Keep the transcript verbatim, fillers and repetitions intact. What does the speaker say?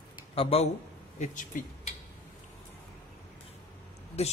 above H P. This.